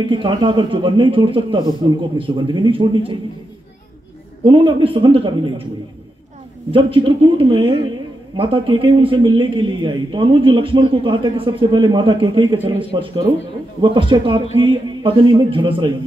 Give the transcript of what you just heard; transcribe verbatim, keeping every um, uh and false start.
कि कांटा अगर चुभन नहीं छोड़ सकता तो फूल को अपनी सुगंध भी नहीं छोड़नी चाहिए। उन्होंने अपनी सुगंध कभी नहीं छोड़ी। जब चित्रकूट में माता केकई उनसे मिलने के लिए आई तो अनुज लक्ष्मण को कहा था कि सबसे पहले माता केकई के चरण स्पर्श करो, वह पश्चाताप की अग्नि में झुलस रही है।